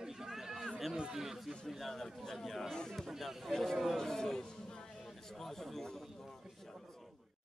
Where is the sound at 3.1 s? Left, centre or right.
Centre.